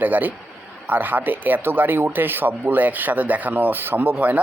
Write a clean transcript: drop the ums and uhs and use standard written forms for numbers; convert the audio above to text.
গাড়ি। আর হাটে এত গাড়ি উঠে সবগুলো একসাথে দেখানো সম্ভব হয় না।